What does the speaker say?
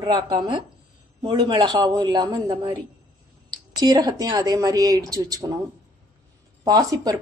ஆக்காமல் முழு மிளகாவும் இல்லாமல் இந்த மாதிரி சீரகத்தையும் அதே மாதிரியே இடித்து வச்சுக்கணும். பாசிப்பருப்பு.